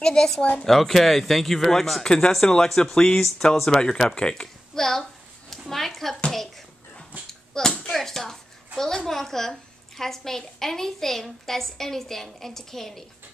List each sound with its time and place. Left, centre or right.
0.0 s a woman's voice: centre
0.7 s a woman's voice: centre
5.5 s a sound: centre
7.1 s dog: right
7.5 s a sound: centre
8.7 s a woman's voice: centre